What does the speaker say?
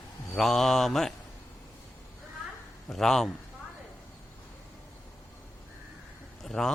Rama, Ram.